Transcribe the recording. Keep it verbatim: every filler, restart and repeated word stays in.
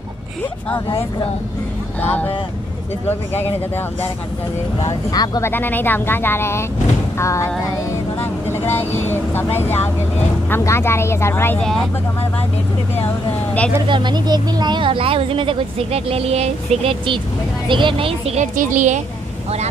हाँ, तो आप इस ब्लॉग में क्या कहना चाहते हैं? हम जा रहे हैं खाटू श्याम जी। आपको बताना नहीं था हम कहाँ जा रहे हैं। और थोड़ा मुझे लग रहा है कि सरप्राइज है आपके लिए। हम कहाँ जा रहे हैं ये सरप्राइज है। लगभग हमारे पास डेढ़ सौ रुपये और डेढ़ सौ रुपये और मनी एक भी लाए और लाए उसी में से कुछ सिगरेट ले लिए, सिगरेट चीज, सिगरेट नहीं सिगरेट चीज लिए। और आप।